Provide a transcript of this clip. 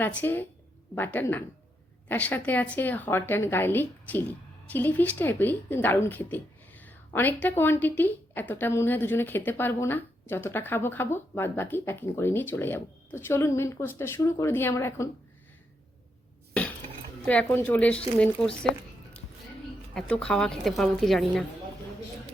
আছে বাটার নান, তার সাথে আছে hot and garlic chilli, chilli fish টাইপেরই, কিন্তু দারুণ খেতে। অনেকটা কোয়ান্টিটি, এতটা মনে হয় দুজনে খেতে পারবো না, যতটা খাবো খাবো, বাদ বাকি প্যাকিং করে নিয়ে চলে যাব। তো চলুন মেন কোর্সটা শুরু করে দিই আমরা এখন। তো এখন চলে এসেছি মেন কোর্সে। এত খাওয়া খেতে পারবো কি জানি না।